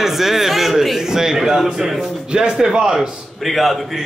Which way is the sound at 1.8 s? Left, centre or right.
Centre.